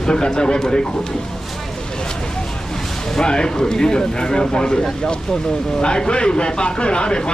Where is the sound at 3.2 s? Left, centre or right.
Left.